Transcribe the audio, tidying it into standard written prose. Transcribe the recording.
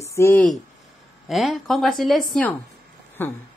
Say, eh? Congratulations.